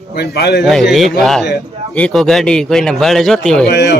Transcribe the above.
Eco ગાડી કોઈને ભાડે જોતી હોય.